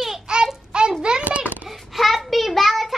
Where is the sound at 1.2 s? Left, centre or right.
Right.